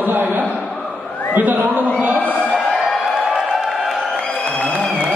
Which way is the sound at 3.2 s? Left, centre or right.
Centre.